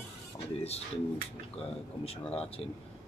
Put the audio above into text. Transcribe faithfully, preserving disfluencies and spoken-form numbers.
আমাদের assistant commissioner আছেন।